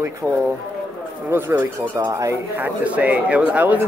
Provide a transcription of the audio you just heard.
Really cool. It was really cool though. I had to say, I wasn't.